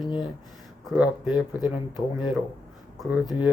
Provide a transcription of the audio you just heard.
그 앞에 부대는 동해로, 그 뒤에.